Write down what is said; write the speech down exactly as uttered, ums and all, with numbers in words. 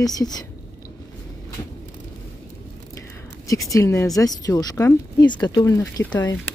Десять. Текстильная застежка и изготовлена в Китае.